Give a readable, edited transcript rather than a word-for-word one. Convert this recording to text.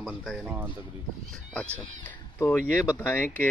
बनता है यानी? हाँ, तकरीबन। अच्छा, तो ये बताएं कि।